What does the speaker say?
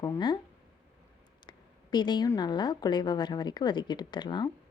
இப்போ இதையும் நல்லா குழைவாக வர வரைக்கும் வதக்கி எடுத்துடலாம்.